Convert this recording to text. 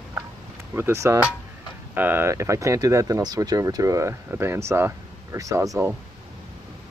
With the saw. If I can't do that, then I'll switch over to a bandsaw or sawzall.